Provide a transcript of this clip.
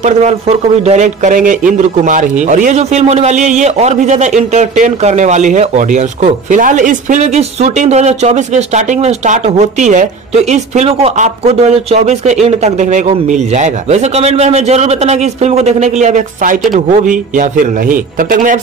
धमाल 4 को भी डायरेक्ट करेंगे इंद्र कुमार ही। और ये जो फिल्म होने वाली है ये और भी ज्यादा इंटरटेन करने वाली है ऑडियंस को। फिलहाल इस फिल्म की शूटिंग 2024 के स्टार्टिंग में स्टार्ट होती है, तो इस फिल्म को आपको 2024 के एंड तक देखने को मिल जाएगा। वैसे कमेंट में हमें जरूर बताना कि इस फिल्म को देखने के लिए आप एक्साइटेड हो भी या फिर नहीं। तब तक मैं।